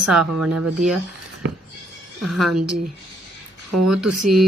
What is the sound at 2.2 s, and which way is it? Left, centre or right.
Speech, centre.